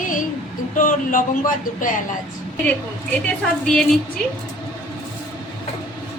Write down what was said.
এই দুটো লবঙ্গ আর দুটো এলাচ। দেখুন, এতে সব দিয়ে নিচ্ছি।